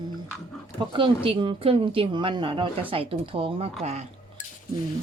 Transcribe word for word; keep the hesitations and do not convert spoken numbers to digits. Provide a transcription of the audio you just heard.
เพราะเครื่องจริงเครื่องจริง ๆ ของมันเนาะเราจะใส่ตรงท้องมากกว่า อืม